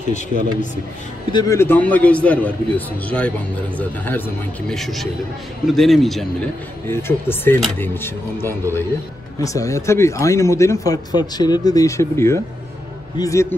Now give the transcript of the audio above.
Keşke alabilsek. Bir de böyle damla gözler var biliyorsunuz. Ray-Ban'ların zaten her zamanki meşhur şeyleri. Bunu denemeyeceğim bile. Çok da sevmediğim için ondan dolayı. Mesela ya tabii aynı modelin farklı farklı şeyleri de değişebiliyor. 170.